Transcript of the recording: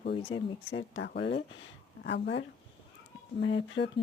হয়ে যায় মিক্সার, তাহলে আবার মানে ফেরত।